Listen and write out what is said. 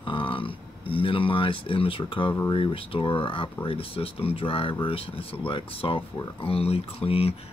Minimize image recovery, restore operating system drivers, and select software only, clean.